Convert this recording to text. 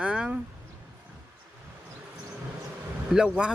Laoag.